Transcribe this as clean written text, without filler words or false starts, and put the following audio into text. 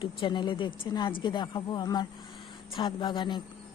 YouTube চ্যানেলে দেখছেন। আজকে দেখাবো আমার ছাদ বাগানে।